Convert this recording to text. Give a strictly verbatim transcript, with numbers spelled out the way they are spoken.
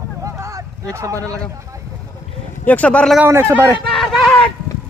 एक सौ बारह लगाओ, एक सौ बारह लगाओ ना, एक सौ बारह।